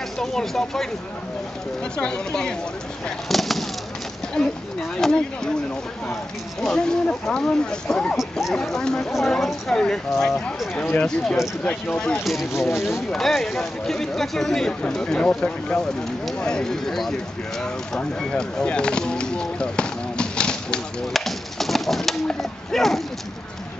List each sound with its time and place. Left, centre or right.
0.2 s speech: centre
2.0 s speech: centre
3.3 s speech: centre
6.6 s speech: centre
8.2 s speech: centre
8.5 s speech: centre
11.6 s speech: left
12.3 s speech: centre
17.9 s a sound: centre
21.1 s pigeon: centre